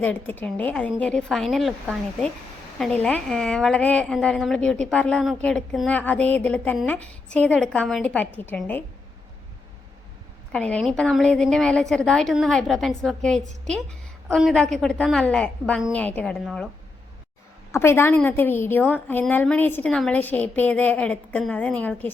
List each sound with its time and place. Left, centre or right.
0.0 s a woman's voice: centre
10.5 s a woman's voice: centre
17.7 s a woman's voice: centre